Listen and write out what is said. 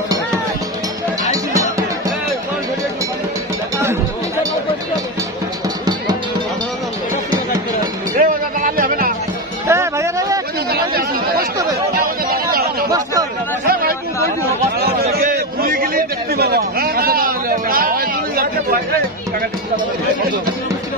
বসতে হবে।